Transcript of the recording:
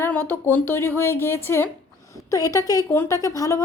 মতো কোণ তৈরি হয়ে গিয়েছে। তো এটাকে, এই কোণটাকে ভালোভাবে।